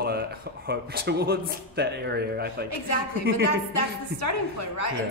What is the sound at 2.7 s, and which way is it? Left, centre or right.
A woman's voice, left.